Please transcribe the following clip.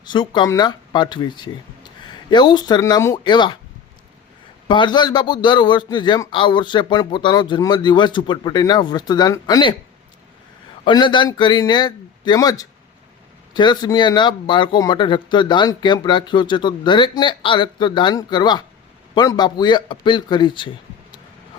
શુભકામના પાઠવી છે. એવું સરનામું એવા ભારદ્વાજ બાપુ દર વર્ષની જેમ આ વર્ષે પણ પોતાનો જન્મદિવસ ઝુંપડપટ્ટીના વસ્ત્રદાન અને અન્નદાન કરીને તેમજ થેલેસેમિયાના બાળકો માટે રક્તદાન કેમ્પ રાખ્યો છે, તો દરેકને આ રક્તદાન કરવા પણ બાપુએ અપીલ કરી છે.